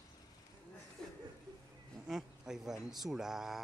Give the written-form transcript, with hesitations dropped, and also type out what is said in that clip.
Ivan, sula.